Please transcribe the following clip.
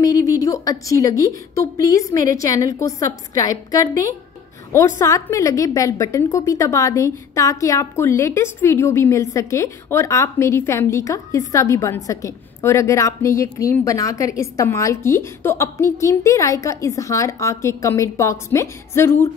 मेरी वीडियो अच्छी लगी तो प्लीज़ मेरे चैनल को सब्सक्राइब कर दें और साथ में लगे बेल बटन को भी दबा दें ताकि आपको लेटेस्ट वीडियो भी मिल सके और आप मेरी फैमिली का हिस्सा भी बन सकें। और अगर आपने ये क्रीम बनाकर इस्तेमाल की तो अपनी कीमती राय का इजहार आके कमेंट बॉक्स में ज़रूर।